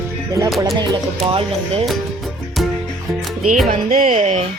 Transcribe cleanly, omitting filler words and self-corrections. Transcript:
இதெல்லாம் குழந்தைங்களுக்கு பால் வந்து இதே வந்து.